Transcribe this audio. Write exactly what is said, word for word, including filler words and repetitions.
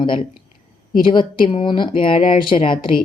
മുതൽ ഇരുപത്തിമൂന്ന് വ്യാഴാഴ്ച രാത്രി.